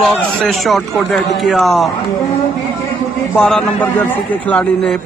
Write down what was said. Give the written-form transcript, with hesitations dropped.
से शॉट को डेड किया 12 नंबर जर्सी के खिलाड़ी ने।